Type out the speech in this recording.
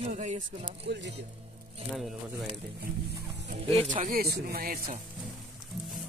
के हो दाइ यसको नाम? कसले जित्यो? नाम हेर्नुपर्छ बाहिरदेखि। 8 छ कि सुरुमा 8 छ।